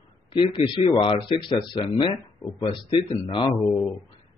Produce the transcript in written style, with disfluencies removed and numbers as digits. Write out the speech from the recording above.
कि किसी वार्षिक सत्संग में उपस्थित न हो।